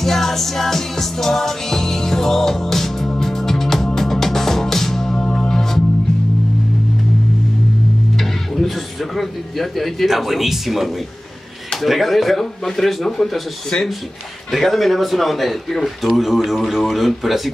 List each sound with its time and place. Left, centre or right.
0.0 s music: centre
5.1 s music: left
8.2 s music: centre
10.0 s speech: centre
14.5 s speech: centre